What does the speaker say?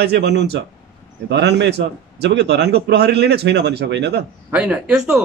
चाहिँ भन्नुहुन्छ धरानमै छ, जबकि धरानको प्रहरीले नै छैन भनिसक्यो होइन त? होइन, यस्तो।